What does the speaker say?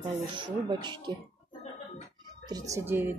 Полушубочки. 39.